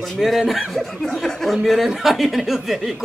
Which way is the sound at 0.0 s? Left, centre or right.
Centre.